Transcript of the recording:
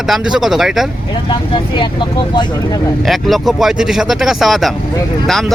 দাম দিছো কত গাড়িটার? এটার দাম চাচ্ছি 1,35,000। 1,35,000 টাকা চাওয়া দাম। দাম।